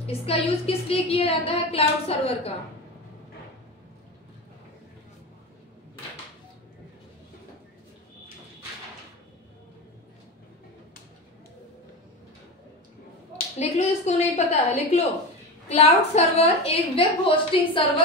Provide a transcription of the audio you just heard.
इसका यूज किस लिए किया जाता है क्लाउड सर्वर का? लिख लो, इसको नहीं पता है लिख लो। क्लाउड सर्वर एक web hosting server.